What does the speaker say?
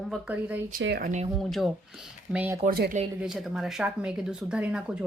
Homework કરી રહી છે અને હું જો મેં અહીંયા કોર્જેટ લઈ લીધી છે, તો મારા શાક મેં કીધું સુધારી નાખું.